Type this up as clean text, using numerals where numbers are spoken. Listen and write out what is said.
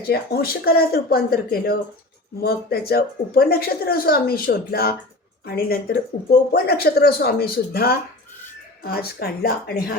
त्याचे अंशकलात रूपांतर केलं, मग त्याचं उपनक्षत्र स्वामी शोधला आणि नंतर उपउपनक्षत्र स्वामीसुद्धा आज काढला आणि हा.